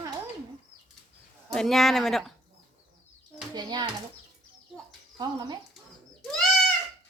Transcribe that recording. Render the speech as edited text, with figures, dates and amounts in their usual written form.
เอิ้นย่าได้ไหมดอก เสียหญ้านะลูก ห้องนะแม่